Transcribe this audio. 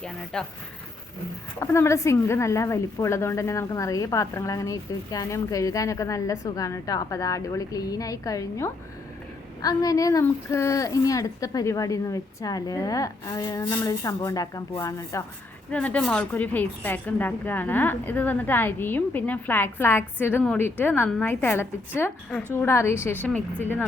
കേട്ടോ. അപ്പോൾ നമ്മുടെ സിങ്ക് നല്ല വലിപ്പമുള്ളതുകൊണ്ട് തന്നെ നമുക്ക് നിറയെ പാത്രങ്ങൾ അങ്ങനെ ഇട്ട് വെക്കാനും കഴുകാനൊക്കെ നല്ല സുഖമാണ് കേട്ടോ. അപ്പോൾ അത് അടിപൊളി ക്ലീനായി കഴിഞ്ഞു. അങ്ങനെ നമുക്ക് ഇനി അടുത്ത പരിപാടി എന്ന് വെച്ചാൽ നമ്മളൊരു സംഭവം ഉണ്ടാക്കാൻ പോവാണ് കേട്ടോ. ഇത് വന്നിട്ട് മോൾക്കൊരു ഫേസ് പാക്ക് ഉണ്ടാക്കുകയാണ്. ഇത് വന്നിട്ട് അരിയും പിന്നെ ഫ്ലാക്സീഡും കൂടിയിട്ട് നന്നായി തിളപ്പിച്ച് ചൂടാറിയ ശേഷം മിക്സിയിൽ.